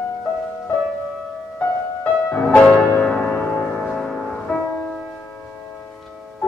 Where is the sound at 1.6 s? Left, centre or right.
Left.